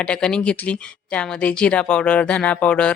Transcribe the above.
कणिक घेतली, त्यामध्ये जिरा पावडर, धना पावडर.